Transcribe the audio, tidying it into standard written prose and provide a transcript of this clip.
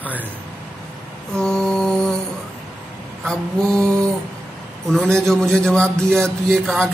आए। तो अब वो उन्होंने जो मुझे जवाब दिया तो ये कहा।